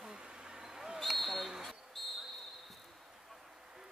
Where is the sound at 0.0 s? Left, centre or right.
Right.